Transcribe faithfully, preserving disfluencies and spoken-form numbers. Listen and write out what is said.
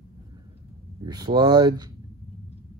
Your slide.